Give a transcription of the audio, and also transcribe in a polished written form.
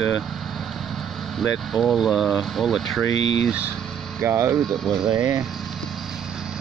Let all the trees go that were there.